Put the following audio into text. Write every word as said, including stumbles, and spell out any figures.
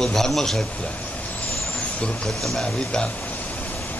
धर्म क्षेत्र है, कुरुक्षेत्र में अभी तक।